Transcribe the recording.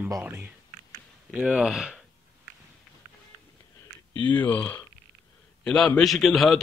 Bonnie. Yeah. Yeah. And that Michigan had